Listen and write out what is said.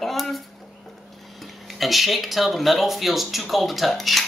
On and shake till the metal feels too cold to touch.